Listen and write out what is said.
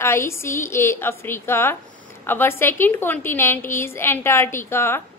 Africa. Our second continent is Antarctica.